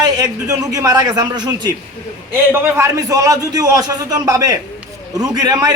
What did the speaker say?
এক দুজন রুগী মারা গেছে আমরা শুনছি। এইভাবে ফার্মেসিওয়ালা যদি অসচেতন ভাবে রুগীরা।